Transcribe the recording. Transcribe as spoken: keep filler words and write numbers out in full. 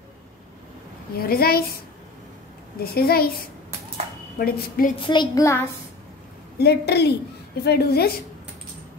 Here is ice. This is ice. But it splits like glass. Literally, if I do this,